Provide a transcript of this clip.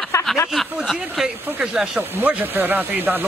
Mais il faut dire qu'il faut que je la chauffe. Moi, je peux rentrer dans l'eau.